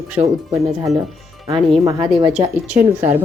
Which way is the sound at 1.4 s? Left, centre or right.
Centre.